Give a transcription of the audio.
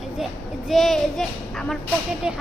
যে আমার পকেটে।